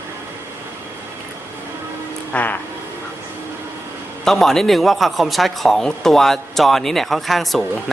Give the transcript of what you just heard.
ต้องบอกนิดนึงว่าความคมชัดของตัวจอนี้เนี่ยค่อนข้างสูง